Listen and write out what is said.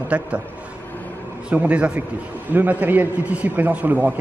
Contact seront désinfectés. Le matériel qui est ici présent sur le brancard.